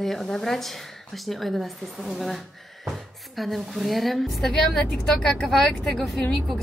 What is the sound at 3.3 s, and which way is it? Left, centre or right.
A woman's voice, centre.